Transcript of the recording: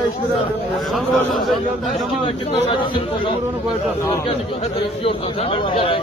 Sandıklarınıza geldiği zaman onu koyacağız. Gerçekten her tarafı yok zaten.